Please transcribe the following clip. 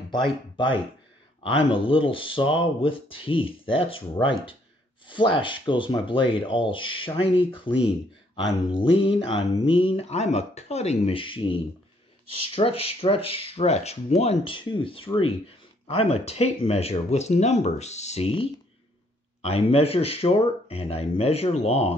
Bite, bite. I'm a little saw with teeth, that's right. Flash goes my blade, all shiny clean. I'm lean, I'm mean, I'm a cutting machine. Stretch, stretch, stretch. 1, 2, 3. I'm a tape measure with numbers, see? I measure short and I measure long.